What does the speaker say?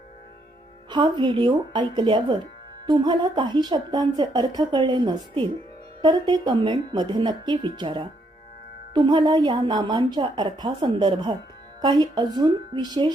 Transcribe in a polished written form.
हा व्हिडिओ ऐकल्यावर तुम्हाला काही शब्दांचे अर्थ कळले नसतील तर ते कमेंटमध्ये नक्की विचारा. तुम्हाला या नामांच्या अर्थासंदर्भात काही अजून विशेष.